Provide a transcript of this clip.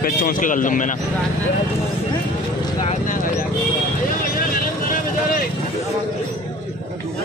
सफेद चोंच के गलदम में ना।